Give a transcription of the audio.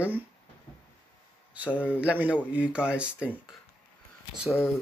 So let me know what you guys think. So.